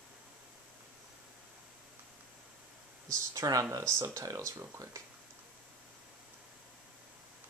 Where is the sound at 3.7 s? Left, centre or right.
Right.